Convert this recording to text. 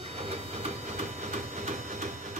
(no speech)